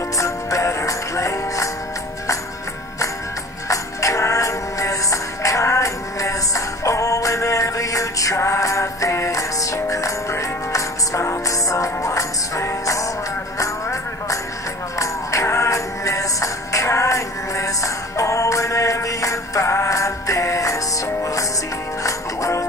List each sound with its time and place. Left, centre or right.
0.2 s music: left
3.6 s music: left